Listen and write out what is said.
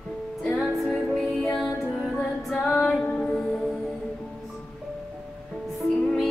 Dance with me under the diamonds. See me.